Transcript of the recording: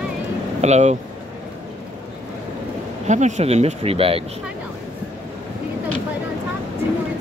Hello. How much are the mystery bags? $5. You get the button on top, two more.